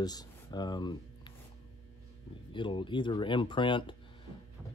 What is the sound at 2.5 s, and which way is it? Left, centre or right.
Speech, centre.